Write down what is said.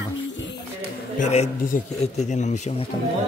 Pero dice que este tiene una misión esta.